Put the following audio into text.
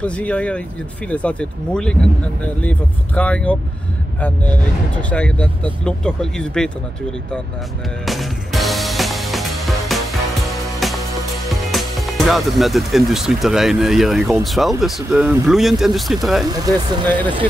Plezier hier. In file is altijd moeilijk en levert vertraging op. En ik moet toch zeggen, dat loopt toch wel iets beter natuurlijk dan. Hoe gaat het met het industrieterrein hier in Gronsveld? Is het een bloeiend industrieterrein? Het is een